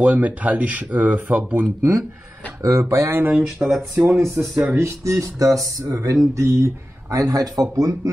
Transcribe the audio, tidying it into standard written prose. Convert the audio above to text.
Vollmetallisch verbunden. Bei einer Installation ist es ja wichtig, dass wenn die Einheit verbunden